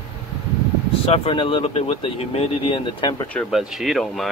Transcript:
Suffering a little bit with the humidity and the temperature, but she don't mind.